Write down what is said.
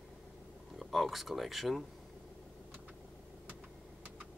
Aux connection.